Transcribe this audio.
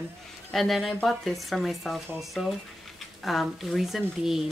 And then I bought this for myself also. Reason being,